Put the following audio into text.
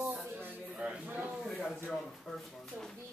All right. You could've got a 0 on the first one. So V.